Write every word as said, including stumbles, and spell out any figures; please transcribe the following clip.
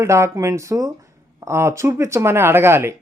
Documents చూపించమని అడగాలి.